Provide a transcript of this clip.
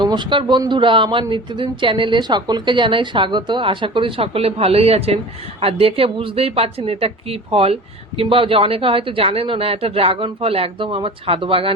নমস্কার বন্ধুরা, আমার নিত্যদিন চ্যানেলে সকলকে জানাই স্বাগত। আশা করি সকলে ভালোই আছেন। আর দেখে বুঝতেই পারছেন এটা কি ফল, কিংবা যে অনেকে হয়তো জানেনও না, এটা ড্রাগন ফল একদম আমার ছাদ বাগান।